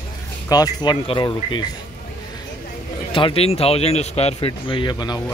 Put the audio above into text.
Cost 1 crore rupees. 13,000 square feet में ये बना हुआ।